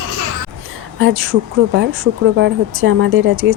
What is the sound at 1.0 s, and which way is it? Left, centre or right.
Speech, right.